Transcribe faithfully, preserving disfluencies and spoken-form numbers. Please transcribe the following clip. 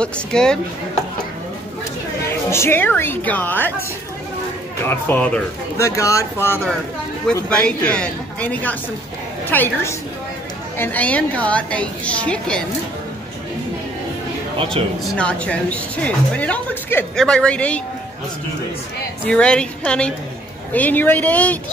Looks good. Jerry got Godfather. The Godfather with, with bacon. bacon. And he got some taters. And Ann got a chicken nachos. Nachos too. But it all looks good. Everybody ready to eat? Let's do this. You ready, honey? Ian, you ready to eat?